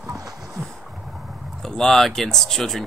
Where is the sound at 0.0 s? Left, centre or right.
Right.